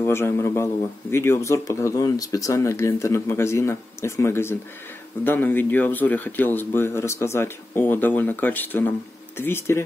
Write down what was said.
Уважаемые рыболовы! Видеообзор подготовлен специально для интернет-магазина F-Magazine. В данном видеообзоре хотелось бы рассказать о довольно качественном твистере.